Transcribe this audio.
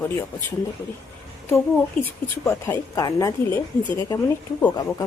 অপছন্দ করি। তবুও কিছু কিছু কথায় কান্না দিলে নিজেকে কেমন একটু বোকা বোকা।